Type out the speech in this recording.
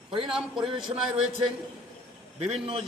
হরিনাম পরিবেশনায় রয়েছেন বিভিন্ন।